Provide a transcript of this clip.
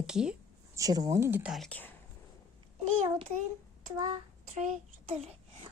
Такі червоні детальки. І один, два, три, чотири.